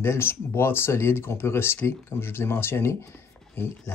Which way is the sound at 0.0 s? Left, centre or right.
Left.